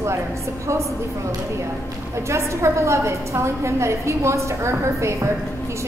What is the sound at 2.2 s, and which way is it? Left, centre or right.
A woman's voice, right.